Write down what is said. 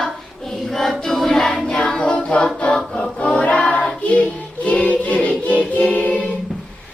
Iko tulanya koko koko koraki, kikirikiki.